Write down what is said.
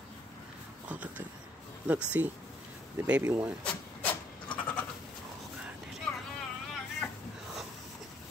Oh, look, look, look, see? The baby one. Oh, God, there they go.